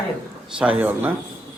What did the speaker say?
শাহিওয়াল না?